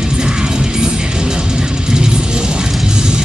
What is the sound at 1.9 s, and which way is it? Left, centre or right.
Music, centre.